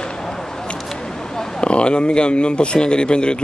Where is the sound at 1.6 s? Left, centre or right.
Left.